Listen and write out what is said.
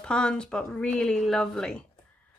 Pond, but really lovely.